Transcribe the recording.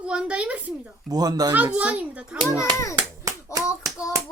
무한 다이맥스입니다. 무한 다 다이맥스? 무한입니다. 다 무한. 그거.